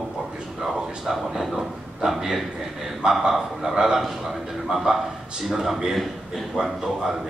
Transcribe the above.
Porque es un trabajo que está poniendo también en el mapa a Fuenlabrada, no solamente en el mapa, sino también en cuanto al